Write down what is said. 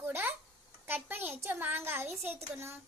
கூட கட் பண்ணி வச்ச மாங்காவையும் சேர்த்துக்கணும்.